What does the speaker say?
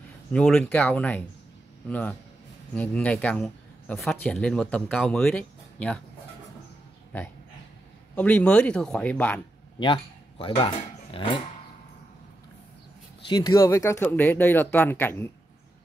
Nhô lên cao này là ngày càng phát triển lên một tầm cao mới đấy nhá. Đây. Âm ly mới thì thôi khỏi bàn nhá, khỏi bàn. Đấy. Xin thưa với các thượng đế, đây là toàn cảnh.